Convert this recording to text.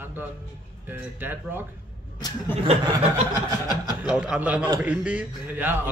Anderen Dad Rock. Laut anderem auch Indie. Ja.